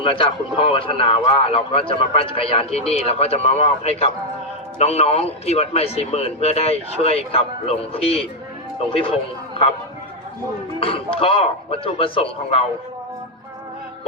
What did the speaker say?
มาจากคุณพ่อวัฒนาว่าเราก็จะมาปั่นจักรยานที่นี่เราก็จะมามอบให้กับ น้องๆที่วัดใหม่40,000เพื่อได้ช่วยกับหลวงพี่พงศ์ครับ ก็วัตถุประสงค์ของเรา